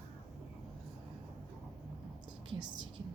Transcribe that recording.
Chicken.